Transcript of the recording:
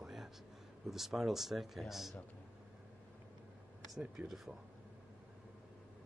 Yes, with the spiral staircase. Yeah, exactly. Isn't it beautiful?